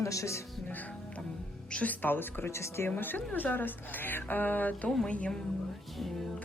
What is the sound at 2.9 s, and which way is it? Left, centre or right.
Speech, left.